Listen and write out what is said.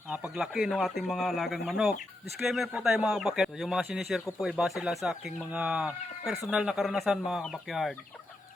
Paglaki ng ating mga alagang manok. Disclaimer po tayo, mga kabakyard. So, yung mga sinishare ko po ay base lang sa aking mga personal na karanasan, mga kabakyard.